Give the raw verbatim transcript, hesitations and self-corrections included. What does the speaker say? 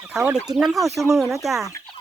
เขาได้กินน้ำเฮาซุมือเนาะจ้า